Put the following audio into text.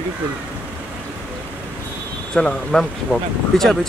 चला मैम, पीछे पीछे।